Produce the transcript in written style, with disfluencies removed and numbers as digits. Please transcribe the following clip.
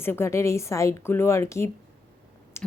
ঘাটের এই সাইডগুলো আর কি।